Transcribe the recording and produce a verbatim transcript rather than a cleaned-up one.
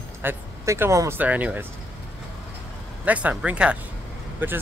I think I'm almost there anyways. Next time, bring cash. Which is